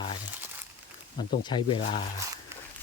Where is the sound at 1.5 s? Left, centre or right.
Centre.